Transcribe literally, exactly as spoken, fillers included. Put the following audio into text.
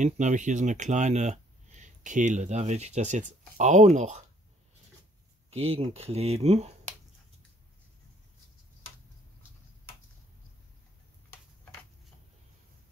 Hinten habe ich hier so eine kleine Kehle. Da werde ich das jetzt auch noch gegenkleben.